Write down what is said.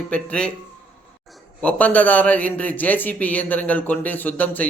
பெற்று ஒப்பந்ததாரர் இன்று JCB இயந்திரங்கள் கொண்டு சுத்தம் செய்யும்.